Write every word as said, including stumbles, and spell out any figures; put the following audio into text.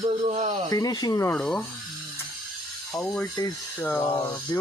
Finishing ನೋಡು, how it is.